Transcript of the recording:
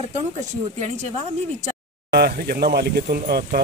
वर्तणूक कशी होती आणि जेव्हा आम्ही विचार यांना मालिकेतून आता.